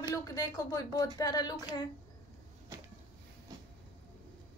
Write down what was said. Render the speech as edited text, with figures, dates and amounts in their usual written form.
Look देखो, बहुत, बहुत प्यारा लुक है।